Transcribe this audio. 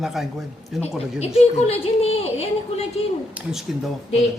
Kinakain ko yun. Yun ang collagen. Ito yung collagen eh. Yan yung collagen. Yung skin daw. Di,